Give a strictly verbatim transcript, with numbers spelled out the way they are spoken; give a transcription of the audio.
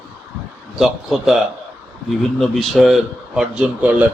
দক্ষতা বিভিন্ন বিষয়ের অর্জন করলে।